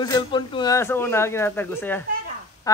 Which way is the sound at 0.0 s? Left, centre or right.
Centre.